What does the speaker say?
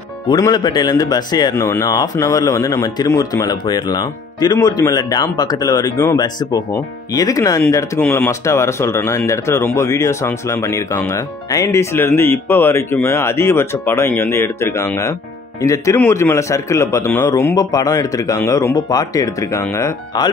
உடுமலைப்பேட்டையிலேருந்து bus ஏறினோன்னா of an ஹவரில் வந்து நம்ம திருமூர்த்தி மலை போயிடலாம். திருமூர்த்தி மலை டேம் பக்கத்தில் வரைக்கும் பஸ்ஸு போகும். எதுக்கு நான் இந்த இடத்துக்கு உங்களை மஸ்ட்டாக வர சொல்கிறேன்னா, இந்த இடத்துல ரொம்ப வீடியோ சாங்ஸ்லாம் பண்ணியிருக்காங்க. 90ஸ்லேருந்து இப்போ வரைக்குமே அதிகபட்ச படம் இங்கே வந்து எடுத்திருக்காங்க. இந்த திருமூர்த்தி மலை சர்க்கிளில் பார்த்தோம்னா ரொம்ப படம் எடுத்திருக்காங்க, ரொம்ப பாட்டு எடுத்திருக்காங்க.